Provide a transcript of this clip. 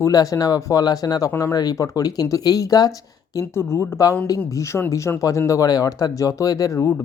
ফুল আসে না বা ফল আসে না, তখন আমরা রিপোর্ট করি। কিন্তু এই গাছ কিন্তু রুট বাউন্ডিং ভীষণ ভীষণ পছন্দ করে, অর্থাৎ যত এদের রুট